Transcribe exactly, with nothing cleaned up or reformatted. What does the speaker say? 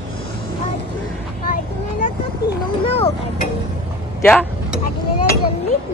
आज आज मेरा तो तीनों में होगा। क्या? आज मेरा जल्दी।